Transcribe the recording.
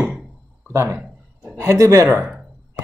그 다음에 had better.